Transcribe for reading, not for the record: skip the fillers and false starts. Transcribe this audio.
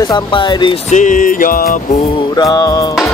Sampai di Singapura.